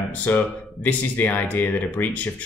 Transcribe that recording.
So this is the idea that a breach of